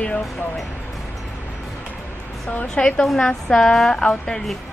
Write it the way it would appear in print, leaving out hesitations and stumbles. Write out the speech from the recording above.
Zero Poet. So, siya itong nasa outer lip.